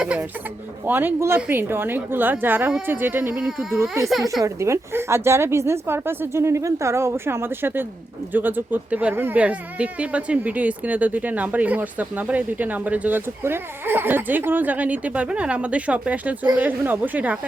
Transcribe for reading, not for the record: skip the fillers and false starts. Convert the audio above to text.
অনেকগুলা প্রিন্ট, অনেকগুলা। যারা হচ্ছে যেটা নেবেন একটু দূরত্ব স্ক্রিনশট দিবেন, আর যারা বিজনেস পারপাসের জন্য নেবেন তারাও অবশ্যই আমাদের সাথে যোগাযোগ করতে পারবেন। দেখতেই পাচ্ছেন ভিডিও স্ক্রিনে তো দুইটা number, imo WhatsApp number, এই দুইটা নাম্বারে যোগাযোগ করে আপনারা যে কোনো জায়গায় নিতে পারবেন। আর আমাদের শপে আসলে চলে আসবেন অবশ্যই ঢাকা।